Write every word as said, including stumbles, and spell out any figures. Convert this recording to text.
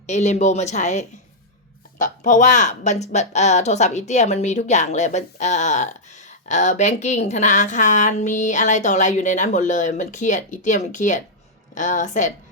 เอเรนโบมาใช้ เพราะว่าบัญเอ่อโทรศัพท์อีเตี้ยมันมีทุกอย่างเลยบัญเอ่อ เอ่อ banking ธนาคารมีอะไรต่ออะไรอยู่ในนั้นหมดเลย มันเครียดอีเตี้ยมันเครียดเอ่อเสร็จ